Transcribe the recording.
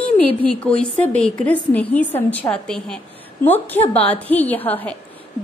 में भी कोई सब एक रस नहीं समझाते हैं। मुख्य बात ही यह है।